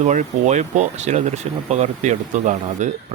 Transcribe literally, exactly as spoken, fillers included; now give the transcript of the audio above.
വഴി പോയപ്പോൾ ചില ദൃശ്യങ്ങൾ പകർത്തിയെടുത്തതാണ് അത്.